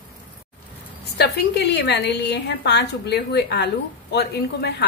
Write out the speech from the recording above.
stuffing के लिए मैंने लिए हैं 5 उबले हुए आलू और इनको मैं